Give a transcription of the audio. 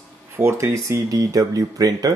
43CDW printer.